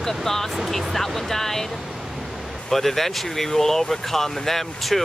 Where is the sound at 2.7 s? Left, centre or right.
Centre.